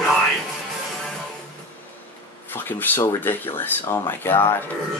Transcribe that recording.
Fucking so ridiculous. Oh my god.